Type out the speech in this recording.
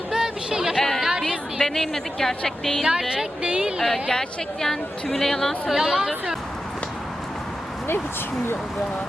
Böyle bir şey yaşadık. Gerçek Evet, biz değil. deneyimledik, gerçek değildi. Gerçek değildi. Gerçek diyen tümüyle yalan söylüyordur. Yalan. Ne biçim yol ya?